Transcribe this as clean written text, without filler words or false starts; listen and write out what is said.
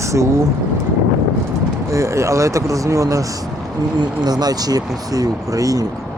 ЗСУ. Але я так розумію, вона ж не знаю, чи є по всій Україні.